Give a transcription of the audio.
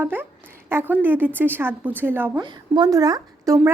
হবে। এখন দিয়ে দিচ্ছি স্বাদ বুঝে লবণ। বন্ধুরা, তোমরা